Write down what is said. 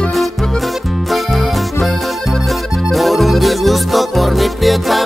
Por un disgusto por mi prieta.